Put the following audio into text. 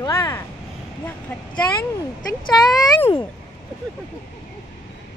Yog qhov tseeb, tseeb tseeb.